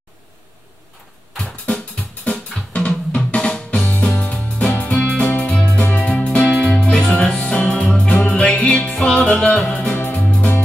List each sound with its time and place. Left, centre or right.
1.7 s music: left
2.7 s drum: left
3.3 s music: centre
4.1 s music: left
5.5 s music: centre
9.9 s music: left